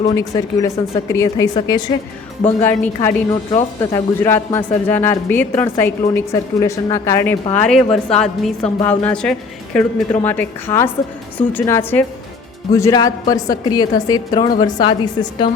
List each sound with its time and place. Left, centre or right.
0.1 s a man's voice: centre